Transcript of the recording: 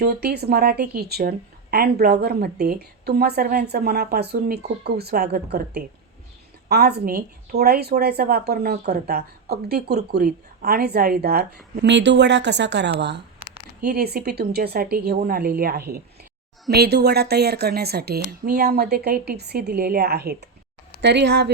ज्योतीज Marathi kitchen and ब्लॉगरमध्ये तुम्हा सर्वांचं मनापासून मी खूप खूप स्वागत करते. आज मी थोडाही सोड्याचा वापर न करता अगदी कुरकुरीत आणि जाळीदार मेदूवडा कसा करावा ही रेसिपी तुमच्यासाठी घेऊन आलेली आहे. मेदूवडा तयार करण्यासाठी मी यामध्ये काही टिप्सही दिलेल्या आहेत. तरी हा